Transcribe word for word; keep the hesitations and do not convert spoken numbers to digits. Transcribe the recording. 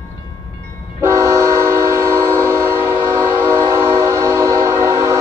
(no speech)